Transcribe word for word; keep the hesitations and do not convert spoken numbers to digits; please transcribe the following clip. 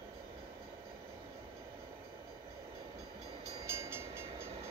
(no speech)